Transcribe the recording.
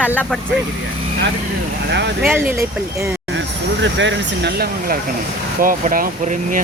நல்லா படித்து அதாவது மேல்நிலைப்பள்ளி. சொல்கிற பேரண்ட்ஸ் நல்லவங்களா இருக்கணும். கோவப்படாமல் பொறுமையாக.